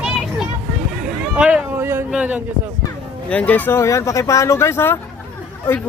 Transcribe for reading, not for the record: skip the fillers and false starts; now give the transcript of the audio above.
Ay, oh, yan, guys. Oh. Yan guys, oh, yan, pakipalo guys ha. Ay,